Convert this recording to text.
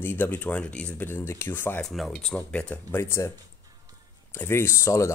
The EW200, is it better than the Q5? No, it's not better, but it's a very solid.